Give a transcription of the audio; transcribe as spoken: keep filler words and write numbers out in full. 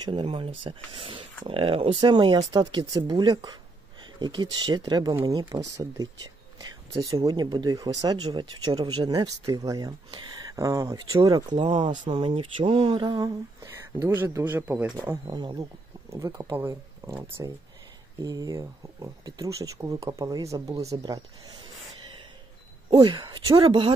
Нормально все. Е, Усе мої остатки цибуляк, які ще треба мені посадити. Це сьогодні буду їх висаджувати. Вчора вже не встигла я. А, вчора класно, мені вчора дуже-дуже повезло. О, воно, лук викопали оцей і петрушечку викопали, і забули забрати. Ой, вчора багато.